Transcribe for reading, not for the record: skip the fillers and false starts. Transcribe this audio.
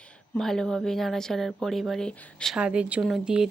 ভালোভাবে নাড়াচাড়ার পর এবারে স্বাদের জন্য দিয়ে।